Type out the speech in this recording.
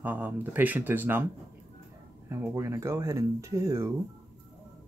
The patient is numb, and what we're going to go ahead and do.